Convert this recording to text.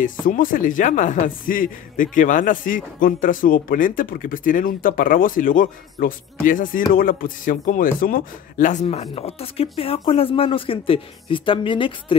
Sumo se les llama, así, de que van así contra su oponente porque pues tienen un taparrabos y luego los pies así, luego la posición como de sumo. Las manotas, qué pedo con las manos, gente. Si están bien extremadas.